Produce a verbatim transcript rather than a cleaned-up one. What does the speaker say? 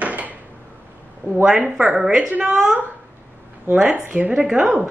One for original. Let's give it a go.